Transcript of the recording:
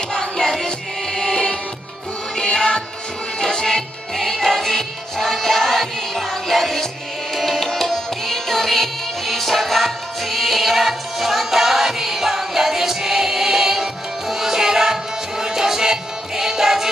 বাংলাদেশে। ক্ষুদিরাম, সূর্য সেন, নেতাজি সন্তানি বাংলাদেশে। তিতুমীর, শাখা, সিরাজ সন্তানি বাংলাদেশে। ক্ষুদিরাম, সূর্য সেন, নেতাজি।